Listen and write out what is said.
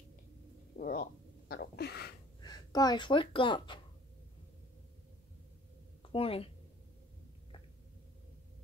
Guys, wake up. Good morning.